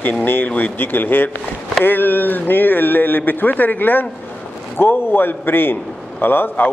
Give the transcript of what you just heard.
ال nail ويديك ال hair. ال pituitary gland جوه ال brain، خلاص، أو.